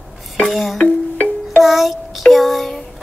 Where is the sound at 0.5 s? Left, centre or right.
Centre.